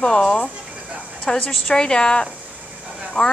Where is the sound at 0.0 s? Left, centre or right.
Left.